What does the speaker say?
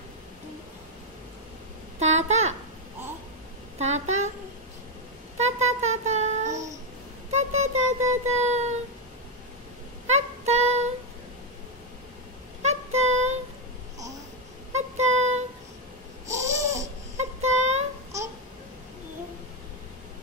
Tata. Tata. Tata tata. Tata tata tata. Atta. Atta. Atta. Atta.